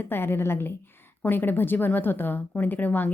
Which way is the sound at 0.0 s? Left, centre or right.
Left.